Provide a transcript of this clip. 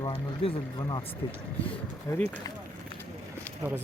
2.0 дизель, 12 рік. Зараз.